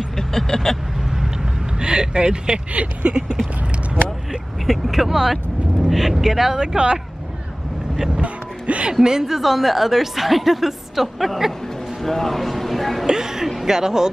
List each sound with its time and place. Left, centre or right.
0.2 s vehicle: centre
1.1 s vehicle: centre
1.8 s speech: right
2.7 s speech: right
4.6 s speech: centre; by 7.0 s right
8.1 s speech: right
9.0 s a woman's voice: centre
13.0 s speech: centre